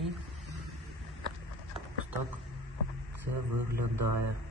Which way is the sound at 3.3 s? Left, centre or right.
Right.